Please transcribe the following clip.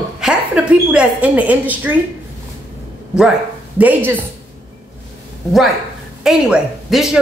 Half of the people that's in the industry, right, they just, right. Anyway, this your